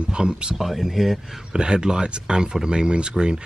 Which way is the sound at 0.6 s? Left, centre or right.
Centre.